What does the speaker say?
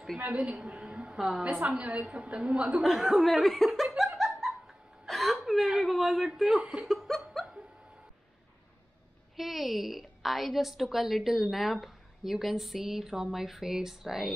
मैं भी नहीं घूमूंगी। हाँ। मैं सामने वाले के थप्पड़ घुमा दूंगी। मैं भी घुमा सकती हूँ। Hey, I just took a little nap. You can see from my face, right?